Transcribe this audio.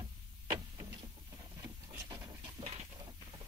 (no speech)